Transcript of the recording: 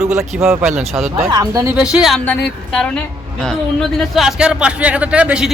গরুগুলা কিভাবে পাইলেন সাদত ভাই? আমদানি বেশি, আমদানির কারণে কিন্তু অন্য দিনের চেয়ে আজকে আরো 500-1000 টাকা বেশি।